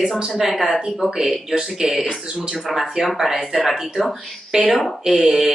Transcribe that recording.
Vamos a entrar en cada tipo, que yo sé que esto es mucha información para este ratito, pero